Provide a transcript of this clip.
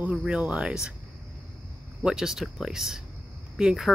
Who realize what just took place. Be encouraged.